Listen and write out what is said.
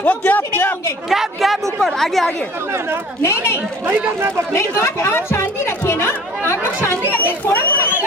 वो cap cap cap cap ऊपर आगे आगे। नहीं नहीं नहीं करना। नहीं, आप शांति रखिए ना, आप लोग शांति रखिए थोड़ा थोड़ा।